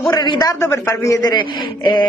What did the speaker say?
Pure in ritardo per farvi vedere.